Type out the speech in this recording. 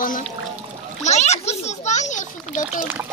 Manyak mısınız? Bana niye su fırlatıyorsunuz?